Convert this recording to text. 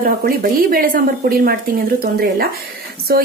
ಹಾಕೊಳ್ಳಿ, ಬರೀ ಬೇಳೆ ಸಾಂಬಾರ್ ಪುಡಿಲಿ ಮಾಡ್ತೀನಿ ಅಂದ್ರೂ ತೊಂದರೆ ಇಲ್ಲ. ಸೊ